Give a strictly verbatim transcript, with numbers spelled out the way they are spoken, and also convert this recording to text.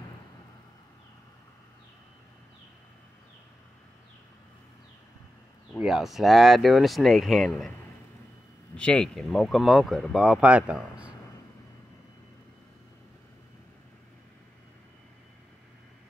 We outside doing the snake handling. Jake and Mocha Mocha, the ball pythons.